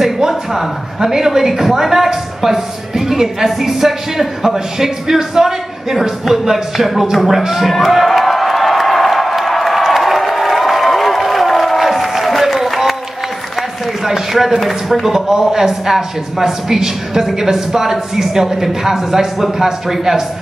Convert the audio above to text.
Say one time, I made a lady climax by speaking an essay section of a Shakespeare sonnet in her split leg's general direction. I scribble all S essays, I shred them and sprinkle the all S ashes. My speech doesn't give a spotted sea snail if it passes. I slip past straight F's.